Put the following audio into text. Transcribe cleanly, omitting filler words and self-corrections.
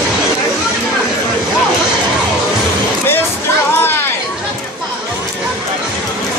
Mr. Hyde.